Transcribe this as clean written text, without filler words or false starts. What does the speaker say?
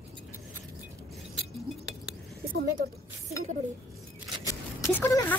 इसको मैं तोड़ता हूँ, सीमेंट को ढूंढिए। इसको तो मैं।